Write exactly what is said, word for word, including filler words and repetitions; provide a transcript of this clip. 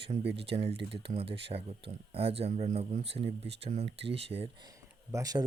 BD চ্যানেলটিতে তোমাদের স্বাগতম। আজ আমরা নবম শ্রেণীর পৃষ্ঠা নং ত্রিশের ভাষার।